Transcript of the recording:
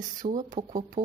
Pessoa, pouco a pouco.